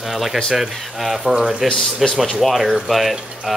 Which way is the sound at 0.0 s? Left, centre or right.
Centre.